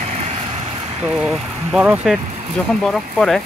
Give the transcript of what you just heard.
তো বরফের যখন বরফ পড়ে।